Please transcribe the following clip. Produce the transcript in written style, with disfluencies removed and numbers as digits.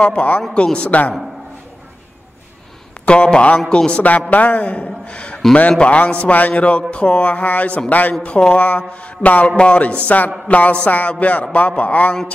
ព្រះអង្គគង់ស្ដាប់ ក៏ព្រះអង្គគង់ស្ដាប់ដែរ មិនព្រះអង្គស្វែងរកធម៌ហើយសម្ដែងធម៌ដល់បរិស័ទ ដល់សាវករបស់ព្រះអង្គ។